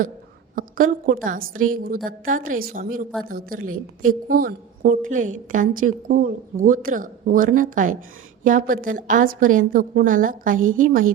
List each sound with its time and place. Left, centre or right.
0.5 s a woman's voice: right